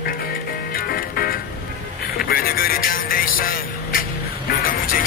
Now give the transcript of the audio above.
왜들 그리 다운돼 있어? 뭐가 문제야?